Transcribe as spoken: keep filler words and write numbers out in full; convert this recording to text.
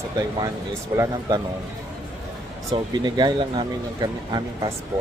Sa Taiwan is wala nang tanong. So, binigay lang namin yung kami, aming passport.